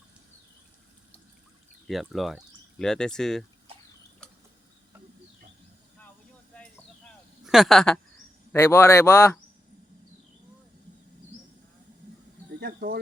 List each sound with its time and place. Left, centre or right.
1.9 s speech: centre
4.2 s mechanisms: centre
7.4 s a man's voice: centre
12.5 s speech: right